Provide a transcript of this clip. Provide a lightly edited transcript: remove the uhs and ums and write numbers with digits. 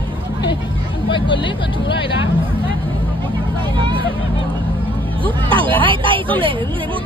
Quay clip của chú này đã. Rút thẳng cả hai tay không để lấy một.